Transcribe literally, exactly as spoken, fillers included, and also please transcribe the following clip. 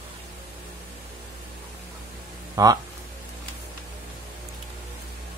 Đó.